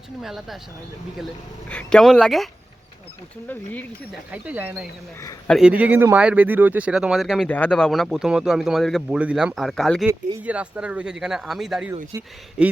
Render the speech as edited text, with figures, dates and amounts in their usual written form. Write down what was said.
মেলাতে আসা হয় বিকেলে। কেমন লাগে? প্রচন্ড ভিড়, কিছু দেখাই তো যায় না এখানে। আর এদিকে কিন্তু মায়ের বেদি রয়েছে, সেটা তোমাদেরকে আমি দেখাতে পারবো না, প্রথমত আমি তোমাদেরকে বলে দিলাম। আর কালকে এই যে রাস্তাটা রয়েছে যেখানে আমি দাঁড়িয়ে রয়েছি, এই